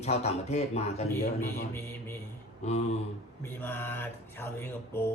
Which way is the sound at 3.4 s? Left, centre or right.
Centre.